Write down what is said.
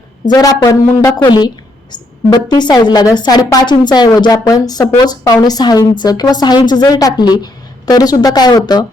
जर आपण मुंडा खोली 32 साईजला जर 5.5 इंचाऐवजी आपण सपोज 5.75 इंच किंवा 6 इंच जरी टाकली तरी सुद्धा काय होतं?